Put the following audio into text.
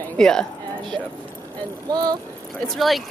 Yeah. And well, it's really.